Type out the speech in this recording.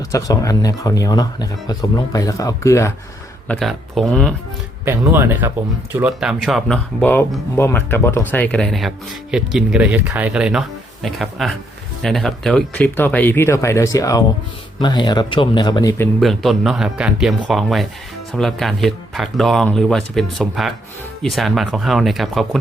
สักสองอันนะครับข้าวเหนียวเนาะนะครับผสมลงไปแล้วก็เอาเกลือ แล้วก็ผงแป้งนัวนะครับผมชูรสตามชอบเนาะบ่มักกับบ่ต้องใส่ก็ได้นะครับเฮ็ดกินก็ได้เฮ็ดขายก็ได้เนาะนะครับอ่ะนะครับเดี๋ยวคลิปต่อไป EP ต่อไปเดี๋ยวสิเอามาให้รับชมนะครับอันนี้เป็นเบื้องต้นเนาะครับการเตรียมของไว้สำหรับการเฮ็ดผักดอง หรือว่าจะเป็นสมผักอีสานบ้านของเฮานะครับขอบคุณ